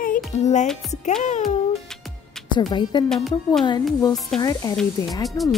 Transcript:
Let's go. To write the number 1, we'll start at a diagonal